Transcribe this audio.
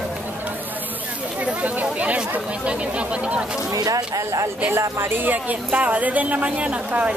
Mira, al de la amarilla aquí estaba, desde en la mañana estaba.